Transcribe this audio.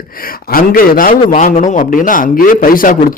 அங்கே ஏதாவது வாங்கணும் அப்படின்னா அங்கேயே பைசா கொடுத்து.